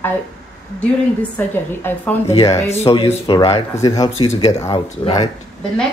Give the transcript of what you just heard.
During this surgery, I found them very, so useful, right? Because it helps you to get out, right? The next